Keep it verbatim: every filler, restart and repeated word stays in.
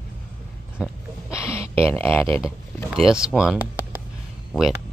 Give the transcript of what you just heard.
And added this one with.